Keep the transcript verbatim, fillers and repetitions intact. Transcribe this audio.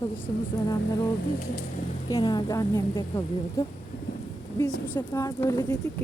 Çalıştığımız dönemler olduğu için genelde annemde kalıyordu. Biz bu sefer böyle dedik ki.